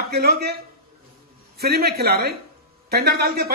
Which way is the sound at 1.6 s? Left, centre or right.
Right.